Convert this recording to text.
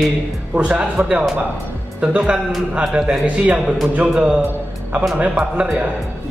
Perusahaan seperti apa, Pak? Tentu kan ada teknisi yang berkunjung ke apa namanya partner ya.